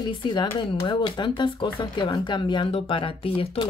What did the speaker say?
Felicidad de nuevo, tantas cosas que van cambiando para ti. Esto